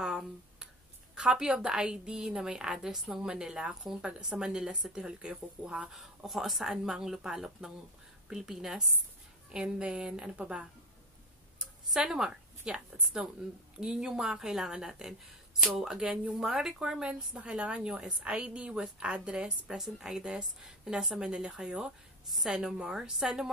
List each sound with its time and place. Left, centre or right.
0.0 s finger snapping: centre
1.1 s a woman's voice: centre
5.9 s a woman's voice: centre
9.5 s a woman's voice: centre
11.9 s a woman's voice: centre